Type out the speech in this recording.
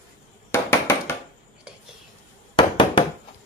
এটা কি?